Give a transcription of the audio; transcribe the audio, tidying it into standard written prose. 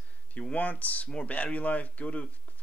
If you want more battery life, go to